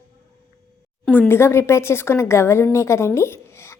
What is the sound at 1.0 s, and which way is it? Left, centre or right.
Speech, centre.